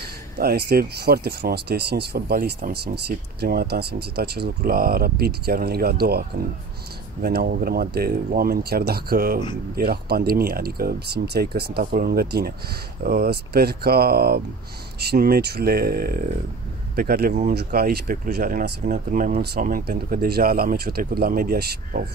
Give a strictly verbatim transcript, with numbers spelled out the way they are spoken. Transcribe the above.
Da, este foarte frumos, te simți fotbalist, am simțit, prima dată am simțit acest lucru la Rapid, chiar în Liga a doua, când veneau o grămadă de oameni, chiar dacă era cu pandemie, adică simțeai că sunt acolo lângă tine. Uh, sper ca și în meciurile pe care le vom juca aici pe Cluj Arena să vină cât mai mulți oameni, pentru că deja la meciul trecut la Mediaș au